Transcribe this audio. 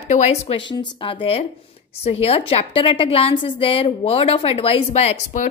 Chapter wise questions are there. So here chapter at a glance is there, word of advice by expert.